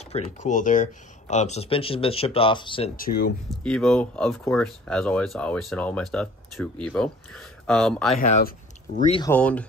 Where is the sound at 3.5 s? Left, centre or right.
Centre.